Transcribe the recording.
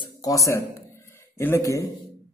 Cosec એટલે કે.